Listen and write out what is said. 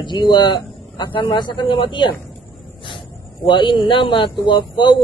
Jiwa akan merasakan kematian. Wa innama tuwaffawna.